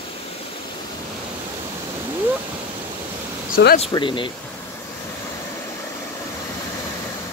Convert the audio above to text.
So that's pretty neat.